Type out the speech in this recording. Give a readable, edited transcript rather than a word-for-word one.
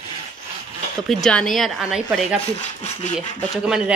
तो फिर जाने या आना ही पड़ेगा फिर, इसलिए बच्चों के मैंने।